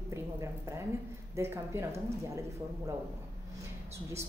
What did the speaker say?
Primo Gran Premio del campionato mondiale di Formula 1. Sugli